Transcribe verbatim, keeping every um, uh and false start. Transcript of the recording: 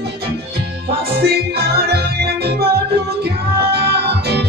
Pasti ada yang berduka.